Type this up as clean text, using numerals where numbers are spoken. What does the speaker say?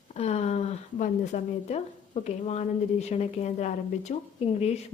വന്ന സമയത്ത് ഓക്കെ വാനനിരീക്ഷണ കേന്ദ്രം ആരംഭിച്ചു. ഇംഗ്ലീഷ്.